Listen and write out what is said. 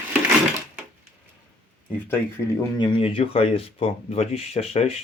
I w tej chwili u mnie miedziucha jest po 26.